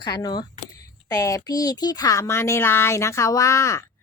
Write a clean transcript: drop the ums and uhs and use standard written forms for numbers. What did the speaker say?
ค่ะเนาะ แต่พี่ที่ถามมาในไลน์นะคะว่า